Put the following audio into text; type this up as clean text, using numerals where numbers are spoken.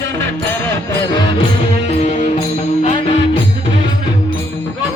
तर.